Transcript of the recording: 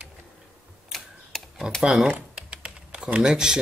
Kwa mfano connection.